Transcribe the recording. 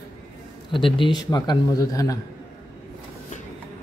Ada dish makan mojud hana.